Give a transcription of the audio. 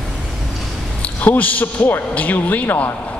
Whose support do you lean on?